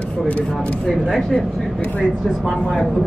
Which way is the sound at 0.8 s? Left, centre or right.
Centre.